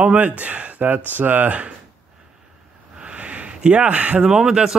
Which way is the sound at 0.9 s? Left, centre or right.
Right.